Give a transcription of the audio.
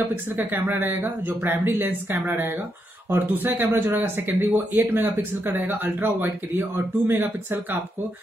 pixel का camera रहेगा जो primary lens camera रहेगा, और दूसरा कैमरा जो रहेगा सेकेंडरी वो 8 मेगापिक्सल का रहेगा अल्ट्रा वाइड के लिए, और 2 मेगापिक्सल का आपको